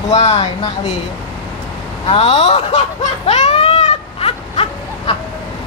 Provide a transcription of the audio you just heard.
Wah, enak wi. Oh.